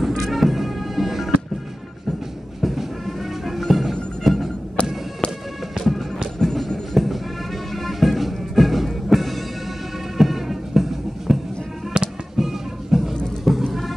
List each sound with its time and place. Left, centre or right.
0.0 s music: centre
2.6 s music: centre
4.8 s music: left
6.4 s music: centre
11.9 s fireworks: right
12.4 s music: centre
13.4 s vehicle: centre